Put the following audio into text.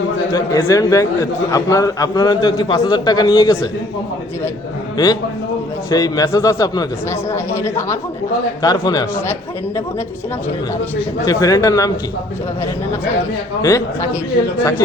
তো agent bank আপনারা তো কি 5,000 টাকা নিয়ে গেছে? জি ভাই। হ্যাঁ, সেই মেসেজ আছে আপনার কাছে? মেসেজ এটা তো আমার ফোনে না। কার ফোনে আসছে? আমি এক ফ্রেন্ডের ফোনে তুলছিলাম, সেটা তার সাথে। সে ফ্রেন্ডের নাম কি? সে ফ্রেন্ডের নাম সাকিব। হ্যাঁ, সাকিব। সাকিব।